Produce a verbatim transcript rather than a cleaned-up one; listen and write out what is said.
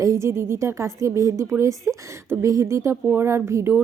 এই যে দিদিটার কাছ থেকে মেহেন্দি পরে এসেছি, তো মেহেন্দিটা পরার ভিডিও।